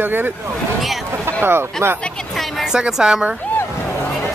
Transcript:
Tailgated? Yeah. Oh, not second timer. Second timer.